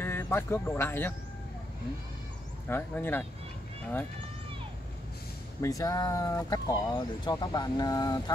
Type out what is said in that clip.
Bát cước độ lại nhé. Đấy, nó như này. Đấy. Mình sẽ cắt cỏ để cho các bạn tham.